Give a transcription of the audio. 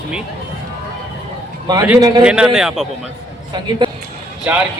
मी माजी म्हणजे घेणार नाही हा परफॉर्मन्स. संगीता. चार.